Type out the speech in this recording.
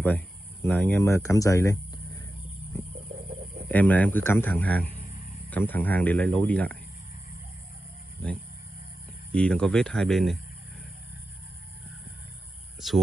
Vậy là anh em cắm giày lên. Em là em cứ cắm thẳng hàng, cắm thẳng hàng để lấy lối đi lại. Đấy. Đi đang có vết hai bên này. Xuống.